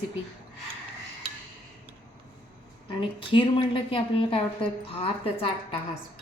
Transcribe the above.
Recipe. आणि खीर म्हटलं की आपल्याला काय वाटतं, फार त्याचा अट्टाहास.